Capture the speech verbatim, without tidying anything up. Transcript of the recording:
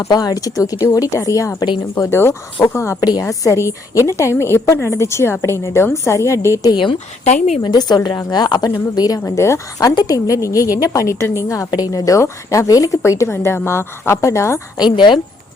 அப்போ அடிச்சு தூக்கிட்டு ஓடிட்டாரியா அப்படின்னும் போது, ஓஹோ அப்படியா, சரி, என்ன டைம் எப்போ நடந்துச்சு அப்படின்னதும் சரியா டேட்டையும் டைமையும் வந்து சொல்கிறாங்க. அப்போ நம்ம வீரா வந்து அந்த டைமில் நீங்கள் என்ன பண்ணிட்டு இருந்தீங்க அப்படின்னதும், நான் வேலைக்கு போயிட்டு வந்தேம்மா, அப்போ தான் இந்த.